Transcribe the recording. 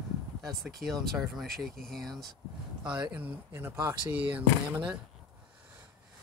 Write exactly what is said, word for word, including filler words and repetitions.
That's the keel. I'm sorry for my shaky hands. Uh, in, in epoxy and laminate.